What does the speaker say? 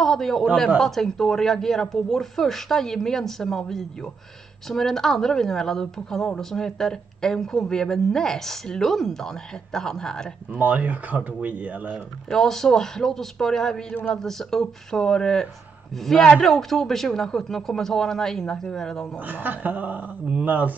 Hade jag och Lebba tänkt då reagera på vår första gemensamma video. Som är den andra videon jag laddade upp på kanalen som heter MKV Näslundan hette han här. Mario Kart Wii eller? Ja, så låt oss börja här. Videon laddades upp för 4 oktober 2017 och kommentarerna är inaktiverade av någon anledning.